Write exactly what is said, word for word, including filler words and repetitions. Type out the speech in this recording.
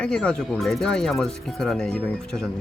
빨개가지고 red eye armored skink라는 이름이 붙여졌는데.